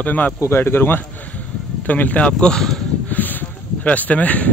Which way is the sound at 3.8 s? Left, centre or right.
Left.